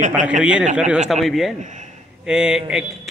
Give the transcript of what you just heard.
¿Para qué viene? Claro, hijo, está muy bien.